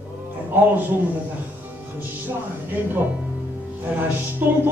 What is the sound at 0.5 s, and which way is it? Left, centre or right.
Speech, right.